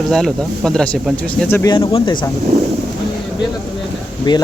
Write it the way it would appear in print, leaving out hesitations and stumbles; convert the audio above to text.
झालं होता 1525. याचं बियाणं कोणतं आहे सांगतो? बेला.